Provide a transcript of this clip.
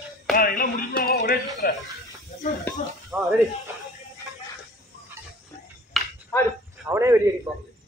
எல்லாம் முடிச்சுடுவாங்க ஒரே சுத்துல. ரெடி. ஆடு. அவனே வெளியே அடிப்பான்.